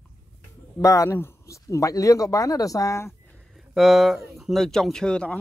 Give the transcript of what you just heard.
បាទនេះមិនបាច់លាងក៏បានដែរដោយសារនៅចុងឈើទាំងអស់។